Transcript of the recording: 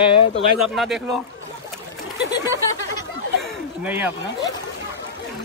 तो गाइस अपना देख लो, नहीं है अपना।